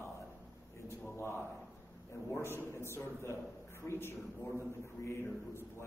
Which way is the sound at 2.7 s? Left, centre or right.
Left.